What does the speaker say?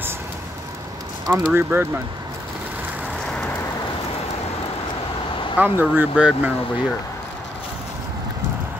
I'm the real Birdman. I'm the real Birdman over here.